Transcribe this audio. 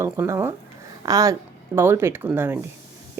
అనుకున్నామో ఆ బౌల్ పెట్టుకుందామండి.